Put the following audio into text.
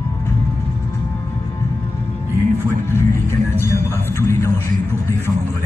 Et une fois de plus, les Canadiens bravent tous les dangers pour défendre.